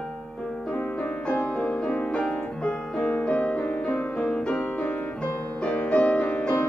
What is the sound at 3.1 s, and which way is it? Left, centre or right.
Music, left.